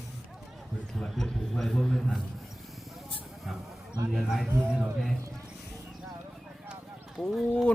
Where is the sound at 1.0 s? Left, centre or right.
Centre.